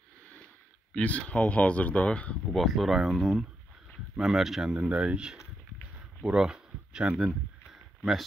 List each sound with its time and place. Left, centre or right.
0.9 s speech: left
2.5 s speech: centre
4.6 s speech: right
6.2 s a sound: centre